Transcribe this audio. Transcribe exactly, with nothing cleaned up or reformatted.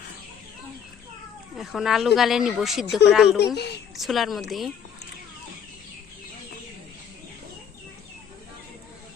এখন আলু গালে নিব, সিদ্ধ করে আলু ছোলার মধ্যে।